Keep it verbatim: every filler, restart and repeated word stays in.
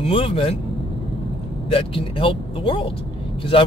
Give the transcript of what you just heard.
Movement that can help the world. Because I